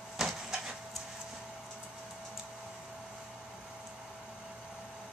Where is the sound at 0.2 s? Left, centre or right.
Centre.